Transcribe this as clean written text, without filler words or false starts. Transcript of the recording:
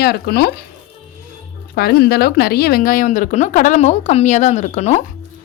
இருக்கணும். பாருங்கள், இந்த அளவுக்கு நிறைய வெங்காயம் வந்துருக்கணும். கடலை மாவு கம்மியாக தான் இருக்கணும்.